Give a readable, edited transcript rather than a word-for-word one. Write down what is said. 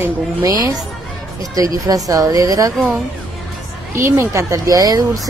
Tengo un mes, estoy disfrazado de dragón y me encanta el día de dulce.